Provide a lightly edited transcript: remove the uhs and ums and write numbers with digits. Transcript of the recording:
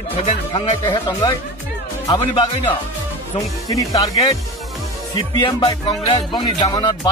Thangnai tehe tongnai. Aboni bagwino chwng chini target CPM bai Congress bongni jamanat.